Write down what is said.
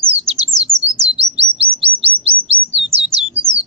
(no speech)